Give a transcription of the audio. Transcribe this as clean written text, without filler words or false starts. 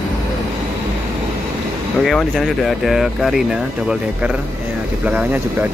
Oke kawan, di sana sudah ada Karina double decker ya, di belakangnya juga ada.